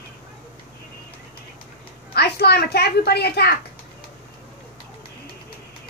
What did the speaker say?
Ice slime, attack! Everybody attack!